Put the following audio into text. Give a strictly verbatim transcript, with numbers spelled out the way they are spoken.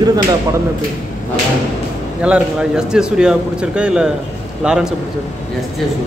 ஜிகர்தண்டா படம் எப்படி? நல்லா இருக்குங்களா? எஸ் ஜே சூர்யா பிடிச்சிருக்கா இல்லை லாரன்ஸை பிடிச்சிருக்கா? S J.